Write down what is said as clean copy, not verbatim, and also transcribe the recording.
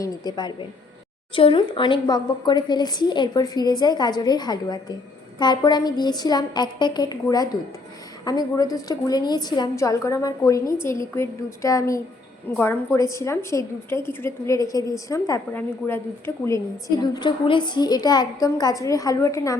নিতে পারবেন। চলুন, অনেক বকবক করে ফেলেছি, এরপর ফিরে যাই গাজরের হালুয়াতে। তারপর আমি দিয়েছিলাম এক প্যাকেট গুঁড়া দুধ। আমি গুঁড়ো দুধটা গুলে নিয়েছিলাম, জল গরম আর করিনি। যে লিকুইড দুধটা আমি গরম করেছিলাম সেই দুধটাই কিছুটা তুলে রেখে দিয়েছিলাম। তারপর আমি গুঁড়া দুধটা গুলে নিয়েছি। দুধটা গুলেছি, এটা একদম গাজরের হালুয়াটা।